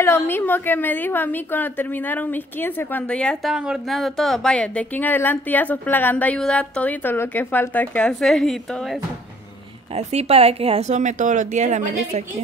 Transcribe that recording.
Lo mismo que me dijo a mí cuando terminaron mis 15, cuando ya estaban ordenando todo. Vaya, de aquí en adelante ya sos plaga, anda a ayudar todito lo que falta que hacer y todo eso. Así para que se asome todos los días la Melissa aquí.